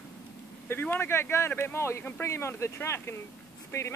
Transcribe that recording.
If you want to get going a bit more, you can bring him onto the track and speed him